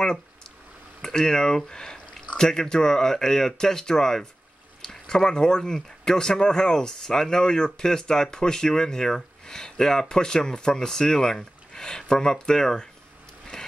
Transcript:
Want to, you know, take him to a test drive. Come on, Horton, go somewhere else. I know you're pissed I push you in here. Yeah, I push him from the ceiling, from up there.